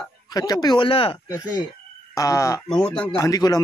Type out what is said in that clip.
Kahit kape, wala. Kasi mangutang ka. Hindi ko lang.